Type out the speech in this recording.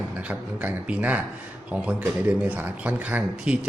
นะครับเรื่องการงานปีหน้าของคนเกิดในเดือนเมษาค่อนข้างที่จะ